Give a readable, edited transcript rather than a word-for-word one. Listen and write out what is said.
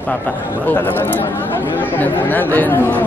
Papa. Pope. Tignan po natin.